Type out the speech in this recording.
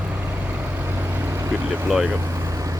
ขึ้นเรียบร้อยครับ